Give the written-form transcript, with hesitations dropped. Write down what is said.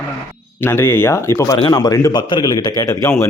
நன்றி ஐயா. இப்போ பாருங்கள், நம்ம ரெண்டு பக்தர்கள்கிட்ட கேட்டதுக்கு அவங்க.